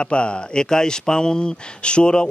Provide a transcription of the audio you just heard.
21 pound 16।